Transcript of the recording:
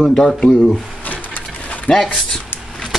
And dark blue. Next.